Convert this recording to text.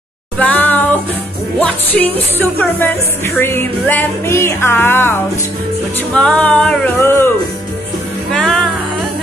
About watching Superman scream, let me out for tomorrow.